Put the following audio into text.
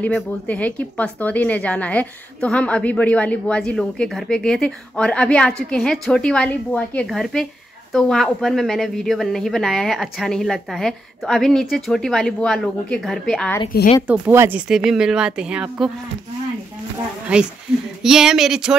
में बोलते हैं कि पस्तौदी ने जाना है। तो हम अभी बड़ी वाली बुआ जी लोगों के घर पे गए थे और अभी आ चुके हैं छोटी वाली बुआ के घर पे। तो वहाँ ऊपर में मैंने वीडियो नहीं बनाया है, अच्छा नहीं लगता है। तो अभी नीचे छोटी वाली बुआ लोगों के घर पे आ रखे हैं, तो बुआ जी से भी मिलवाते हैं आपको। ये है मेरी छोटी।